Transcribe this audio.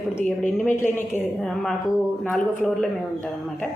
దిగేప్పుడు ఎన్ని మెట్లైనా మాకు 4వ ఫ్లోర్లో మేము ఉంటాం అనమాట.